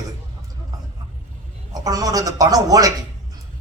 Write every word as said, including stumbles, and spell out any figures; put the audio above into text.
அப்புறம் இன்னொரு இந்த பனை ஓலைக்கு.